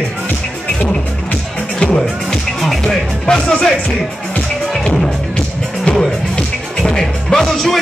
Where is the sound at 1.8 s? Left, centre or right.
Centre.